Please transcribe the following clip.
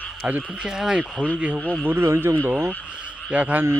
아주 평평하게 고르게 하고 물을 어느 정도 약 한